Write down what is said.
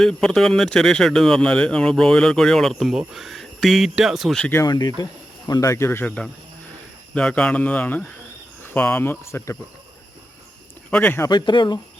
ഇപ്പുറത്ത് കാണുന്നൊരു ചെറിയ ഷെഡ് എന്ന് പറഞ്ഞാൽ നമ്മൾ ബ്രോയിലർ കോഴിയെ വളർത്തുമ്പോൾ തീറ്റ സൂക്ഷിക്കാൻ വേണ്ടിയിട്ട് ഉണ്ടാക്കിയൊരു ഷെഡാണ്. ഇതാ കാണുന്നതാണ് farm setup. Okay, അപ്പോൾ ഇത്രയേ ഉള്ളൂ.